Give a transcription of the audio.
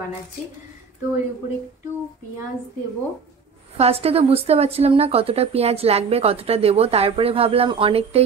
বানাচ্ছি। তো এর উপরে একটু পেঁয়াজ দেবো। ফার্স্টে তো বুঝতে পারছিলাম না কতটা পেঁয়াজ লাগবে, কতটা দেবো। তারপরে ভাবলাম অনেকটাই